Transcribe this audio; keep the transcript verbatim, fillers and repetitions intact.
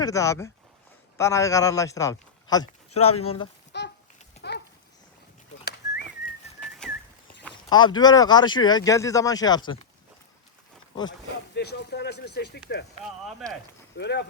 Nerede abi? Danayı kararlaştıralım. Hadi sür abicim onu da. Abi düvere karışıyor ya. Geldiği zaman şey yapsın. beş altı tanesini seçtik de. Ya Ahmet. Öyle yap.